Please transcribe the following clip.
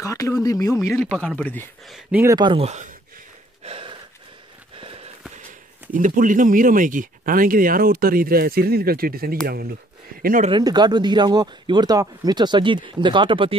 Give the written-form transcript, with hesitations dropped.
காட்டில் வந்து மிகவும் இரளிப்பாக காணப்படுது. நீங்களே பாருங்க, இந்த புல் இன்னும் மீரமாக்கி. நான் நினைக்கிறேன் யாரோ ஒருத்தர் இதில் சிறுநீர் கழிச்சு விட்டு செஞ்சுக்கிறாங்க. என்னோட ரெண்டு காட் வந்துக்கிறாங்க. இவர் தான் மிஸ்டர் சஜித். இந்த காட்டை பற்றி.